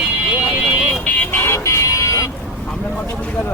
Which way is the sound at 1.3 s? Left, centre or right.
Left.